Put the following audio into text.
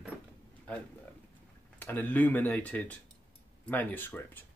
An illuminated manuscript.